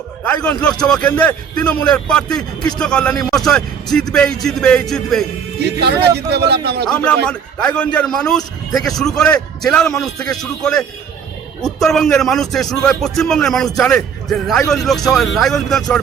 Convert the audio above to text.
রায়গঞ্জ লোকসভা কেন্দ্রে তৃণমূলের প্রার্থী কৃষ্ণ কল্যাণী মশাই জিতবেই, জিতবেই, জিতবেই। কি কারণে জিতবে বলে আপনারা? আমরা রায়গঞ্জের মানুষ থেকে শুরু করে জেলার মানুষ থেকে শুরু করে উত্তরবঙ্গের মানুষ থেকে শুরু করে পশ্চিমবঙ্গের মানুষ জানে যে রায়গঞ্জ লোকসভা, রায়গঞ্জ বিধানসভার।